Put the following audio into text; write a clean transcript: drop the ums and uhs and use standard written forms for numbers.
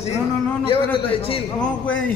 No, no, no, no. Llévatelo de chill. No, güey.